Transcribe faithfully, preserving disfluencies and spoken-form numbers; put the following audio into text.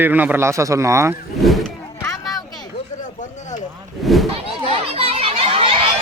இருக்கணும், அப்புறம் லாஸ்ட்டாக சொல்லணும்.